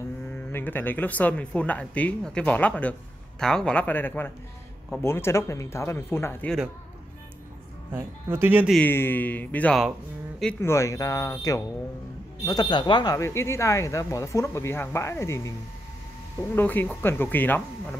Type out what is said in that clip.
Mình có thể lấy cái lớp sơn mình phun lại tí cái vỏ lắp là được. Tháo cái vỏ lắp vào đây này các bác này. Có bốn cái chân ốc này mình tháo ra mình phun lại tí là được. Đấy. Nhưng mà tuy nhiên thì bây giờ ít người người ta kiểu nói thật là các bác là ít ít ai người ta bỏ ra phun lắm, bởi vì hàng bãi này thì mình cũng đôi khi cũng không cần cầu kỳ lắm.